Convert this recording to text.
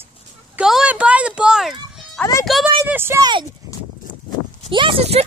Go and by the barn. I mean, go by the shed. Yes, it's.